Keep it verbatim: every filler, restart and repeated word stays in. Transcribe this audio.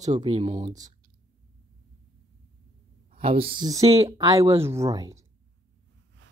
Also remolds. I was, see, I was right.